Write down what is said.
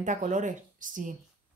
Colores, sí.